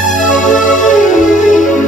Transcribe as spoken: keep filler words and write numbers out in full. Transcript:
(no speech)